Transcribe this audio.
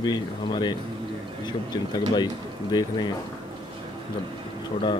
भी हमारे शुभ चिंतक भाई देख रहे हैं, जब थोड़ा।